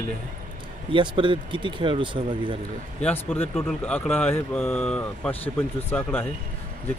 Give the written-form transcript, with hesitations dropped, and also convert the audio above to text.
आहे. या स्पर्धेत किती खेळाडू सहभागी झालेले आहेत? या स्पर्धेत टोटल आकडा आहे 525चा आकडा आहे, जे.